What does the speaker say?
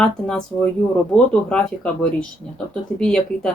На свою роботу графік або рішення. Тобто тобі який-то.